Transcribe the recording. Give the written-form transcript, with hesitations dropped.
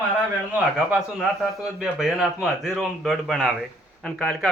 મારા વેણનો આગા પાછું ના થતું હોય તો બે ભૈયાના હાથમાં હજી રોમ દોઢ બનાવે અને કાલકા.